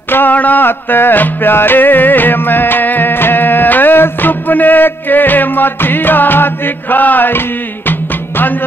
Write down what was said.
प्राणा ते प्यारे मैं। सुपने के मदिया दिखाई।